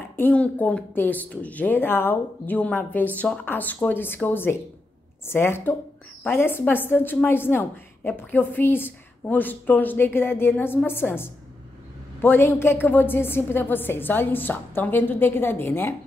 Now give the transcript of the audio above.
Em um contexto geral, de uma vez só, as cores que eu usei, certo? Parece bastante, mas não. É porque eu fiz uns tons degradê nas maçãs. Porém, o que é que eu vou dizer assim pra vocês? Olhem só, estão vendo o degradê, né?